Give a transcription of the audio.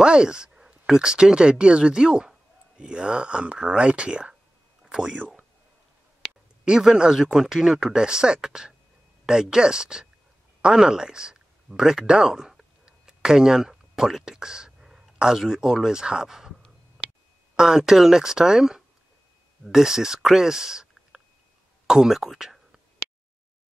Advise, to exchange ideas with you. Yeah, I'm right here for you. Even as we continue to dissect, digest, analyze, break down Kenyan politics, as we always have. Until next time, this is Chris Kumekucha.